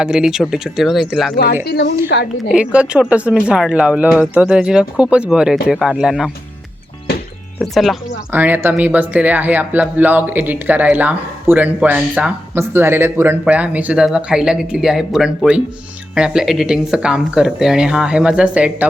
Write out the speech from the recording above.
लागलेली छोटी छोटी बघा इथे लागलेली आहे. वाटीला म्हणून काढली नाही. एकच छोटंसं मी झाड लावलं होतं, त्याच्याला खूपच भर येतोय कारल्यांना. तर चला, आणि आता मी बसलेले आहे आपला ब्लॉग एडिट करायला पुरणपोळ्यांचा. मस्त झालेल्या आहेत पुरणपोळ्या. मी सुद्धा आता खायला घेतलेली आहे पुरणपोळी आणि आपल्या एडिटिंगचं काम करते. आणि हा आहे माझा सेटअप.